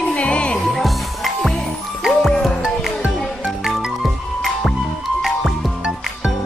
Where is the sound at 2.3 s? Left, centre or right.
Centre.